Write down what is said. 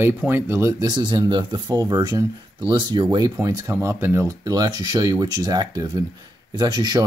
Waypoint, this is in the full version. The list of your waypoints come up, and it'll actually show you which is active, and it's actually showing.